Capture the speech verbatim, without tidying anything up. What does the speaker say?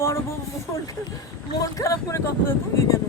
বড় বউ মন মন খারাপ করে কথা থাকে কেন?